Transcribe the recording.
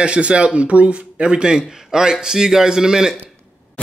Hash this out and proof, everything. All right, see you guys in a minute.